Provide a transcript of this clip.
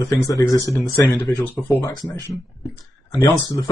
The things that existed in the same individuals before vaccination? And the answer to the